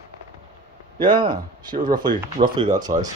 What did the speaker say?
Yeah, she was roughly that size.